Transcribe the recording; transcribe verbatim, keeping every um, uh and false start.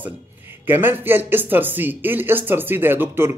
كمان فيها ال Ester C. إيه ال Ester C ده يا دكتور؟